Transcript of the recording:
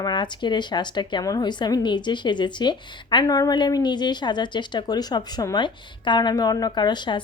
আমার আজকের এই সাজটা কেমন হয়েছে, আমি নিজে সেজেছি। আর নর্মালি আমি নিজেই সাজার চেষ্টা করি সব সময়, কারণ আমি অন্য কারোর সাজ।